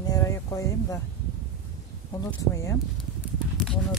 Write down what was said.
Nereye koyayım da unutmayayım. Bunu.